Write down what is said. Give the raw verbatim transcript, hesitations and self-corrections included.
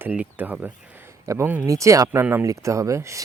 লিখতে হবে এবং নিচে আপনার নাম লিখতে হবে।